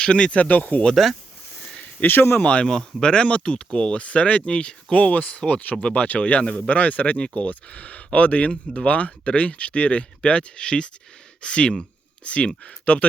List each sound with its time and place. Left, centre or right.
0.0 s speech: left
1.0 s speech: centre
2.0 s speech: left
2.4 s speech: left
2.6 s speech: centre; by 6.4 s left
6.4 s speech: left
6.7 s speech: left